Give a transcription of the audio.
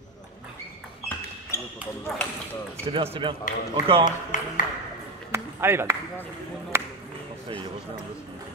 C'était bien, c'était bien. Encore. Hein. Allez, Val. Parfait, il revient.